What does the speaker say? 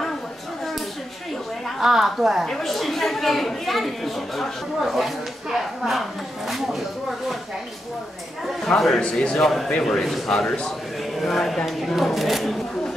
我吃都是试吃一回，然后啊，对。试吃给我们家里人试吃。多少钱一菜是吧？有多少多少钱一桌子那个。 Colors is your favorite colors? I don't know.